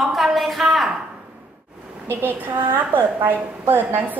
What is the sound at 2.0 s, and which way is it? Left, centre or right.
A woman's voice, right.